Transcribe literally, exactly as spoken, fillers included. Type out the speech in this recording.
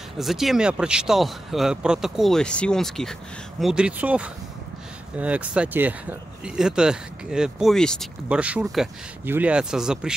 Затем я прочитал протоколы сионских мудрецов. Кстати, эта повесть, брошюрка является запрещенной.